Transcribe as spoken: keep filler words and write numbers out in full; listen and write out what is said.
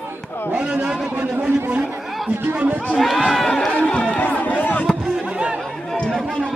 Wale wanaweka kwenye volleyball, ikiwa mechi imeisha tayari tunakuwa na break fupi, tunakuwa na.